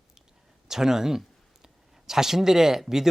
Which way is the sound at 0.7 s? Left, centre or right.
Centre.